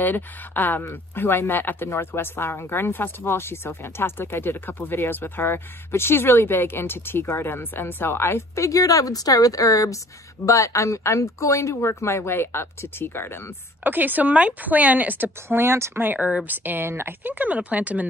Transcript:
Who I met at the Northwest Flower and Garden Festival. She's so fantastic. I did a couple videos with her, but she's really big into tea gardens. And so I figured I would start with herbs, but I'm going to work my way up to tea gardens. Okay, so my plan is to plant my herbs in, I think I'm gonna plant them in